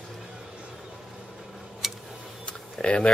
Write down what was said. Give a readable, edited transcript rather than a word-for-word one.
And there.